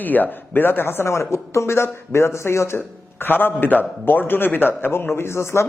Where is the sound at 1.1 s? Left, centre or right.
Left.